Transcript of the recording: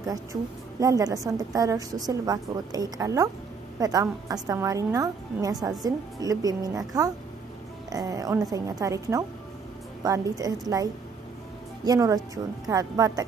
አድርጋችሁ ላልደረሰው እንድታደርሱ ስል በአክብሮት ጠይቃለሁ። በጣም አስተማሪና የሚያሳዝን ልብ የሚነካ እውነተኛ ታሪክ ነው። በአንዲት እህት ላይ የኖረችውን።